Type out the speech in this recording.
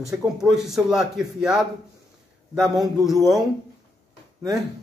Você comprou esse celular aqui fiado da mão do João, né?